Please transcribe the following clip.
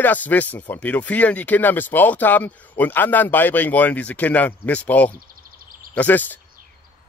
Das Wissen von Pädophilen, die Kinder missbraucht haben und anderen beibringen wollen, wie sie Kinder missbrauchen. Das ist